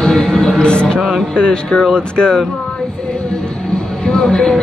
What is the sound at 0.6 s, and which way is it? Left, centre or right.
Speech, left.